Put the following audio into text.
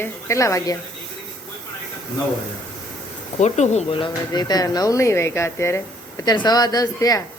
કેટલા વાગ્યા? 9 વાગ્યા. ખોટું હું બોલો? હવે 9 નહીં વાગ્યા અત્યારે. અત્યારે 10:15 થયા.